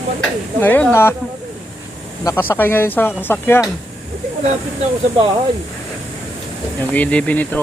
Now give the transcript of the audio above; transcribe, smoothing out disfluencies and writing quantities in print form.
Ngayon na. Nakasakay ngayon sa sasakyan. Malapit na ako sa bahay. Yung EDB ni.